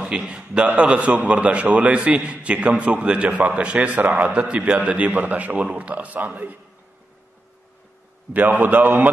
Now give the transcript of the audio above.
دا هغه څوک برداشتولای سي چې کم څوک د جفاکشۍ سره عادت، بیا د دې برداشتول ورته اسانه وي. بیا خو دا امت.